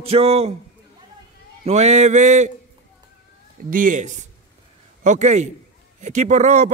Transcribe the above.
8, 9, 10. Ok, equipo rojo.